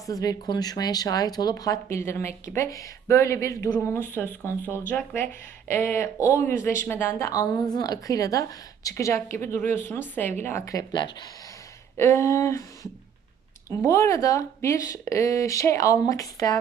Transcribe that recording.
Bir konuşmaya şahit olup had bildirmek gibi böyle bir durumunuz söz konusu olacak ve o yüzleşmeden de alnınızın akıyla da çıkacak gibi duruyorsunuz sevgili akrepler. Bu arada bir şey almak isteyen